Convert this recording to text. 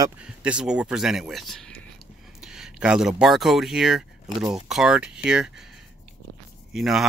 This is what we're presented with. Got a little barcode here, a little card here. You know how